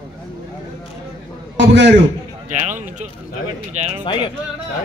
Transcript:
బాబు గారు.